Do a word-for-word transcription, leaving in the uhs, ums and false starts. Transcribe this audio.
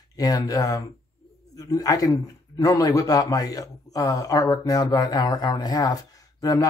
And um, I can normally whip out my uh, artwork now in about an hour, hour and a half, but I'm not.